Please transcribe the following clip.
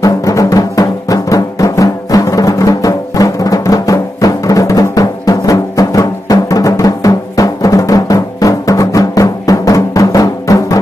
(no speech)